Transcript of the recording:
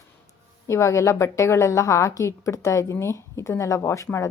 ಇವಾಗೆಲ್ಲ ಬಟ್ಟೆಗಳೆಲ್ಲ ಹಾಕಿ ಇಟ್ಬಿಡ್ತಾ ಇದ್ದೀನಿ. ಇದನ್ನೆಲ್ಲ ವಾಶ್ ಮಾಡೋದು.